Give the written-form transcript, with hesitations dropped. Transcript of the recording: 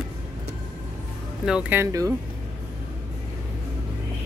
No can do.